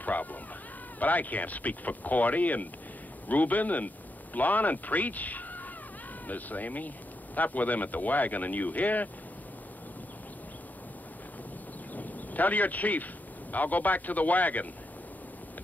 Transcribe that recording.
Problem. But I can't speak for Cordy and Reuben and Lon and Preach. Miss Amy, that were them at the wagon and you here. Tell your chief I'll go back to the wagon.